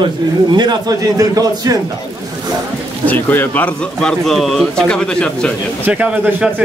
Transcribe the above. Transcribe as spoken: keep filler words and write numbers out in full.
Nie na co dzień, tylko od święta. Dziękuję, bardzo, bardzo ciekawe doświadczenie. Ciekawe doświadczenie.